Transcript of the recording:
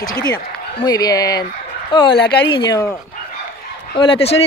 Chiquitina. Muy bien. Hola, cariño. Hola, tesorito.